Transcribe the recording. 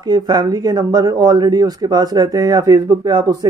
के फैमिली के number already उसके पास रहते हैं या फेसबुक पे आप उससे।